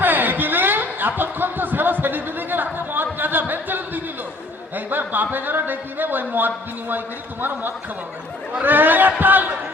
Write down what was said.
দেখিনি, এতক্ষণ তো ছেলে ছেলেপিলেকে হাতে মদ গাঁজা ফেলছিল দিয়ে দিল, এইবার বাপে গেল ডেকে ওই মদ বিনিময় করি তোমার মদ খাওয়াবো। ওরে। একটা।